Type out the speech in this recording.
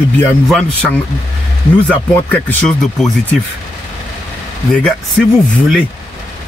Biya nous apporte quelque chose de positif. Les gars, si vous voulez.